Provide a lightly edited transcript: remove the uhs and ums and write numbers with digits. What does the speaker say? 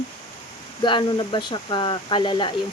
Gaano na ba siya kalala yung